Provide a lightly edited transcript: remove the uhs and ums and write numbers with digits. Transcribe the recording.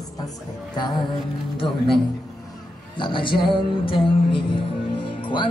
Sta aspettando me, dalla gente mia.